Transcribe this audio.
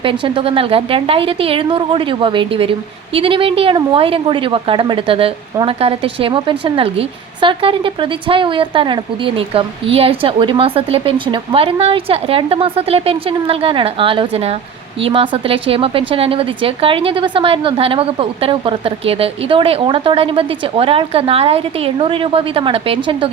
Pension തുക നൽകാൻ 2700 കോടി രൂപ വേണ്ടിവരും. ഇതിനുവേണ്ടിയാണ് 3000 കോടി രൂപ കടമെടുത്തത്. ഓണക്കാലത്തെ ക്ഷേമ പെൻഷൻ നൽകി സർക്കാരിന്റെ പ്രതിച്ഛായ ഉയർത്താനാണ് പുതിയ നീക്കം. ഈ ആഴ്ച ഒരു മാസത്തിലെ പെൻഷനും വരുന്ന ആഴ്ച 2 മാസത്തിലെ പെൻഷനും നൽകാനാണ് ആലോചന. ഈ മാസത്തിലെ ക്ഷേമ പെൻഷൻ അനുവദിച്ച് കഴിഞ്ഞ ദിവസമായിരുന്നു ധനവകുപ്പ് ഉത്തരവ് പുറത്തിറക്കിയത്. ഇതോടെ ഓണത്തോടനുബന്ധിച്ച് ഒരാൾക്ക് 4800 രൂപ വീതമാണ് പെൻഷൻ തുക.